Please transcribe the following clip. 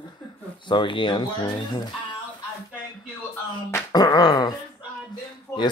So again, The word is out. I thank you. Since I've been